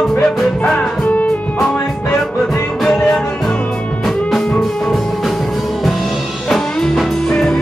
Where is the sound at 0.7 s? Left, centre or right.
Left.